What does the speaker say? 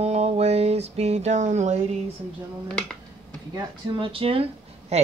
Always be done, ladies and gentlemen. If you got too much in, hey,